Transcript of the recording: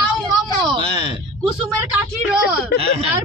মোমো, কুসুমের কাঠি রোল।